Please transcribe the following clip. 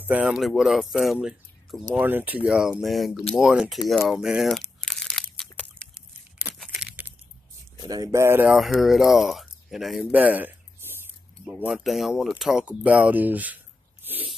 Family, what up, family? Good morning to y'all, man. Good morning to y'all, man. It ain't bad out here at all. It ain't bad. But one thing I want to talk about is